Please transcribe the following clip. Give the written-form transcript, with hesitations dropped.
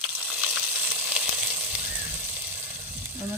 ഒന്ന്.